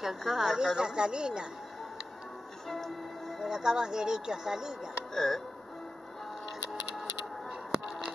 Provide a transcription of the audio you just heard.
Acá. Salís a Salinas. Por acá vas derecho a Salinas.